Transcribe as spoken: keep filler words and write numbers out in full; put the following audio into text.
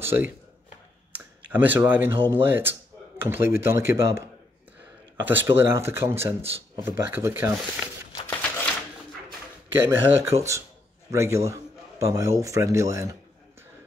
C. I miss arriving home late, complete with doner kebab, after spilling half the contents of the back of the cab. Getting my hair cut, regular, by my old friend Elaine.